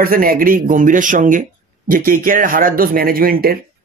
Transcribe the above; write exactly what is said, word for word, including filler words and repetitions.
Percent agree গম্ভীরের সঙ্গে যে কেকেআরের হারার দোষ ম্যানেজমেন্টের।